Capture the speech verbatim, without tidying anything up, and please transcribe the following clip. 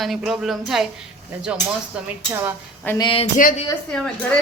Problem થાય. એટલે જો મસ્ત મીઠામાં. અને જે દિવસથી અમે ઘરે.